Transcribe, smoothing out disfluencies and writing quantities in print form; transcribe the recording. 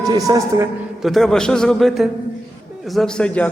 І сестри, то треба що зробити? За все дякувати.